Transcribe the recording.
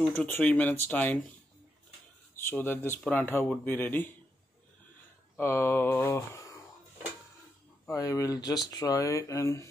2 to 3 minutes time so that this parantha would be ready. I will just try and